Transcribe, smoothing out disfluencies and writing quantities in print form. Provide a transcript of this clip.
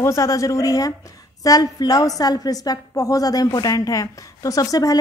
बहुत ज़्यादा ज़रूरी है। Self love, self respect बहुत ज़्यादा इंपॉर्टेंट है। तो सबसे पहले।